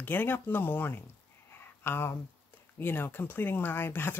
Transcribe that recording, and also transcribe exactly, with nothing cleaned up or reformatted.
Getting up in the morning, um, you know, completing my bathroom.